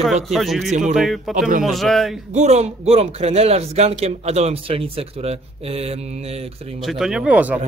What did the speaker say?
Chodzili tutaj po tym murze. Górą krenelarz z gankiem, a dołem strzelnice, którymi można Czyli to nie było.